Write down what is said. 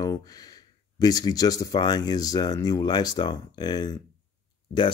Basically justifying his new lifestyle. And that's